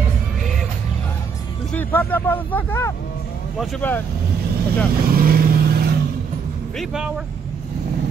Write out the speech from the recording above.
You see, pop that motherfucker up. Watch your back. Watch out. V-Power.